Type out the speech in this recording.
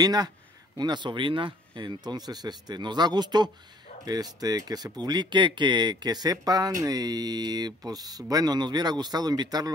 Una sobrina. Entonces, nos da gusto que se publique, que sepan y pues bueno, nos hubiera gustado invitarlo.